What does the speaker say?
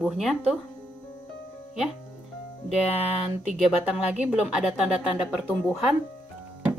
Tuh ya. Dan 3 batang lagi belum ada tanda-tanda pertumbuhan.